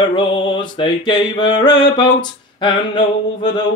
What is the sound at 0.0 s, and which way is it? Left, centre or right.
Mantra, centre.